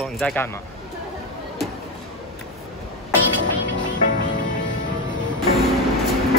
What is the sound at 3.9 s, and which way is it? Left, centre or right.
Music, left.